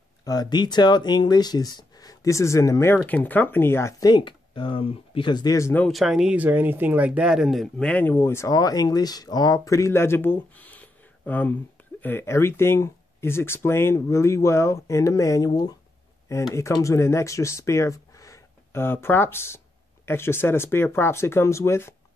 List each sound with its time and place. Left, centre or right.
0.2 s speech: centre